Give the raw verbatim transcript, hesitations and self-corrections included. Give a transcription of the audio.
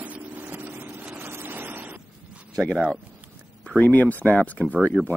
Check it out. Premium snaps convert your blanket.